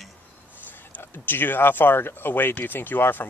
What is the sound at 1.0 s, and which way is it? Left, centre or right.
Speech, left.